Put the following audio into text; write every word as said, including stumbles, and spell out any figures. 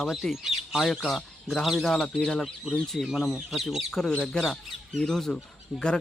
కాబట్టి ఆ యొక్క గ్రహ విధాల పీడల గురించి మనము ప్రతి ఒక్కరి దగ్గర ఈరోజు గర.